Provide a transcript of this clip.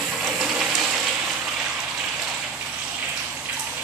(no speech)